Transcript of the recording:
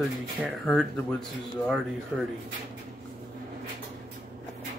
You can't hurt which is already hurting.